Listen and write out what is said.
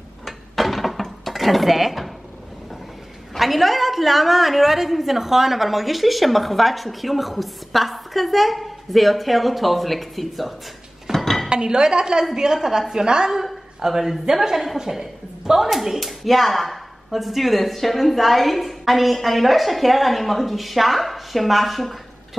כזה. אני לא יודעת למה, אני לא יודעת אם זה נכון, אבל מרגיש לי שמחבת שהוא כאילו מחוספס כזה, זה יותר טוב לקציצות. אני לא יודעת להסביר את הרציונל, אבל זה מה שאני חושבת. אז בואו נדליק. יאללה, let's do this. שמן זית. אני לא אשקר, אני מרגישה שמשהו.